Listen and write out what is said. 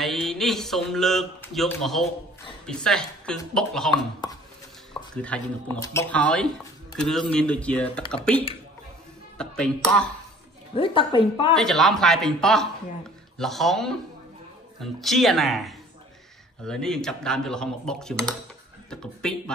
នេះសូមលើកយកម្ហូបពិសេសគឺបុកល្ហុងគឺថាយើងកំពុងបុកហើយគ្រឿងមានដូចជាទឹកកាពិទឹកប៉េងប៉ោះ ឬទឹកប៉េងប៉ោះ តែច្រឡំផ្លែប៉េងប៉ោះល្ហុងនិងជាណាឥឡូវនេះយើងចាប់ដើមយកល្ហុងមកបុកជាមួយទឹកកាពិ។